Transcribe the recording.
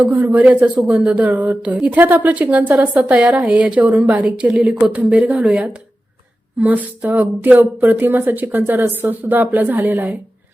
घरभर याचा सुगंध दरवळतोय. इथे आता आपला चिकनचा रस्सा तयार आहे. याच्यावरून बारीक चिरलेली कोथिंबीर घालूयात. मस्त अगदी अप्रतिम असा चिकनचा रस्सा सुद्धा आपला झालेला आहे.